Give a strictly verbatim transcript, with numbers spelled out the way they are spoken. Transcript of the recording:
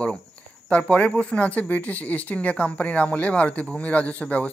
করো। তারপরের প্রশ্ন আছে, ব্রিটিশ ইস্ট ইন্ডিয়া কোম্পানির আমলে ভারতীয় ভূমি রাজস্ব ব্যবস্থা।